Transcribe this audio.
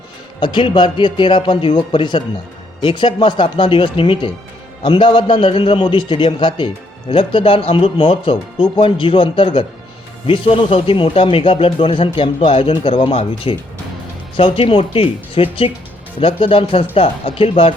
અખિલ ભારતીય તેરાપંથ યુવક પરિષદના 61મા સ્થાપના દિવસ નિમિત્તે અમદાવાદના નરેન્દ્ર મોદી સ્ટેડિયમ ખાતે રક્તદાન અમૃત મહોત્સવ 2.0 અંતર્ગત વિશ્વનું સૌથી મોટા mega blood donation કેમ્પનું આયોજન કરવામાં આવ્યું છે. સૌથી મોટી સ્વૈચ્છિક રક્તદાન સંસ્થા અખિલ ભારતીય.